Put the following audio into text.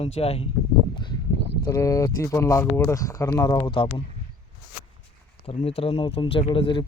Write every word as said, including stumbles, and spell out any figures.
आहे, तर ती पण लागवड करणार आहोत आपण. तर मित्रांनो, तुमच्याकडे जरी.